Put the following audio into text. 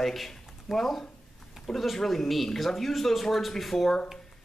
Like, well, what do those really mean? Because I've used those words before.